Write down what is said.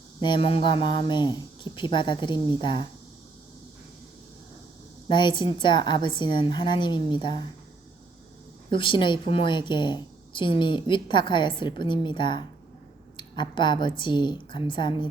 내 몸과 마음에 깊이 받아들입니다. 나의 진짜 아버지는 하나님입니다. 육신의 부모에게 주님이 위탁하였을 뿐입니다. 아빠 아버지 감사합니다.